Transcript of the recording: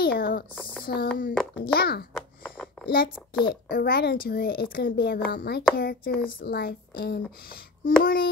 So yeah, let's get right into it. It's going to be about my character's life in morning.